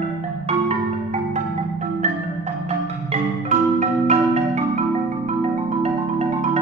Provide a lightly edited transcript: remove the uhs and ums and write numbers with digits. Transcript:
(no speech)